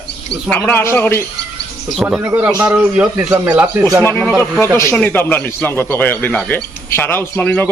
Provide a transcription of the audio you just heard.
আমরা আশা করি উসমানীনগর আপনার ইয়ত নিছিলাম, মেলাত নিছিলাম। উসমানীনগর প্রদর্শনীতে আমরা নিছিলাম গত কয়েকদিন আগে, সারা উসমানীনগর।